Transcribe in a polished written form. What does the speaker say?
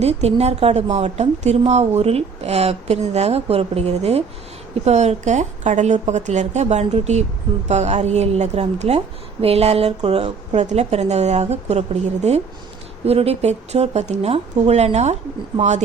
தென்னார்காடு மாவட்டம் திருமாவூரில் பிறந்ததாக கூறப்படுகிறது. இப்போ இருக்க கடலூர் பக்கத்தில் இருக்க பண்ருட்டி அருகே உள்ள கிராமத்தில் வேளாளர் குலத்தில் பிறந்ததாக கூறப்படுகிறது. இவருடைய பெற்றோர் பார்த்திங்கன்னா புகழனார்,